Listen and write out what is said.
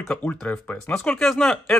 Ultra FPS. Насколько я знаю,